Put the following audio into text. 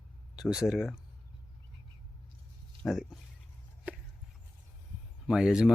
చూసారుగా, అది మా యజమాని.